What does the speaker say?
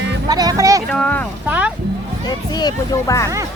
มาเด้มาเด้ พี่น้อง สาม FC ผู้อยู่บ้าน